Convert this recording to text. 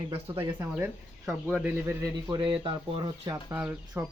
ব্যস্ততা গেছে আমাদের, সবগুলো ডেলিভারি রেডি করে তারপর হচ্ছে আপনার সব।